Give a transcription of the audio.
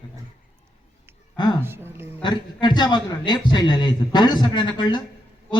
हा, तर इकडच्या बाजूला लेफ्ट साईडला लिहायचं. कळलं सगळ्यांना? कळलं?